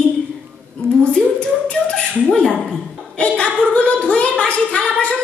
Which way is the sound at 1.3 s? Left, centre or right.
Left.